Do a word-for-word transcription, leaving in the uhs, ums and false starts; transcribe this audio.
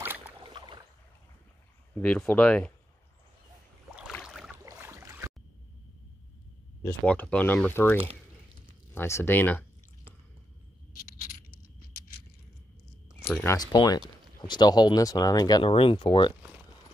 Beautiful day. Just walked up on number three. Nice Adena. Pretty nice point. I'm still holding this one. I ain't got no room for it.